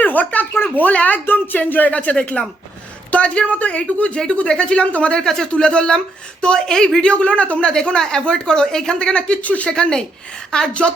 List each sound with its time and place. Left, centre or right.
0.0 s a sound: left
0.7 s a woman's voice: left
9.7 s speech: centre